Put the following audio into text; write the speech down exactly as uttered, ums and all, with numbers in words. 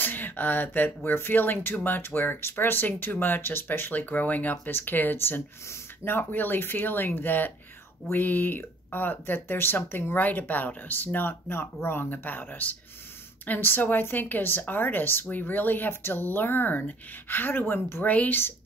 Uh, that we're feeling too much, we're expressing too much, especially growing up as kids, and not really feeling that we uh, that there's something right about us, not, not wrong about us. And so I think as artists, we really have to learn how to embrace